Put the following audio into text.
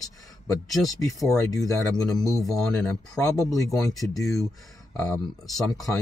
But just before I do that, I'm going to move on, and I'm probably going to do some kind